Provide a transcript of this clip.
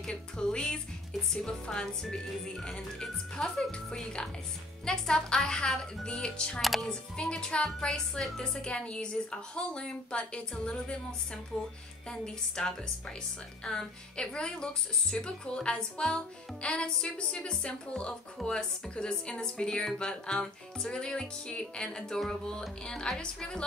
It, please. It's super fun, super easy, and it's perfect for you guys. Next up, I have the Chinese finger trap bracelet. This again uses a whole loom, but it's a little bit more simple than the Starburst bracelet. It really looks super cool as well, and it's super, super simple, of course, because it's in this video, but it's really, really cute and adorable, and I just really love